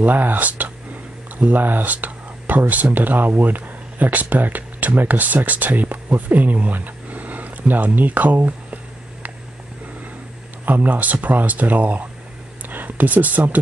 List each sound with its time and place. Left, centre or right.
0.0 s speech: right
10.6 s speech: right